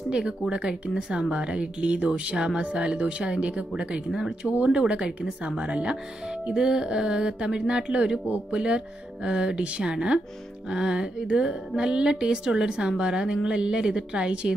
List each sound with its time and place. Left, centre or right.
0.5 s speech: centre